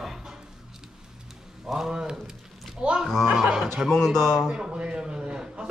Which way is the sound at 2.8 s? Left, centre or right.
Right.